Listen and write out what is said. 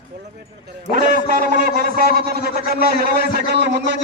మూడవ స్థానంలో కొనసాగుతున్న జత కన్నా 20 సెకండ్లు ముందంజ.